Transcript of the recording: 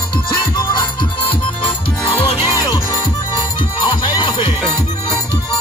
Segura! Alô, Nilson! Arrocha aí, meu filho!